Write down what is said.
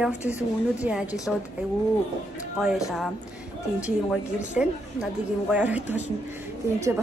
Ямар ч байсан өнөөдрийн ажлууд айгүй гоё байлаа. Тийм чи юм гоё гэрлэн. Надыг юм гоё харагдуулна. Тийм чи.